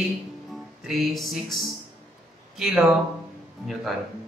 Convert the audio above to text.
336 kilo Newton.